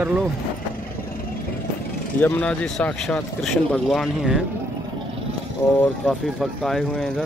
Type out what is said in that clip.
कर लो, यमुना जी साक्षात कृष्ण भगवान ही हैं और काफ़ी भक्त आए हुए हैं इधर।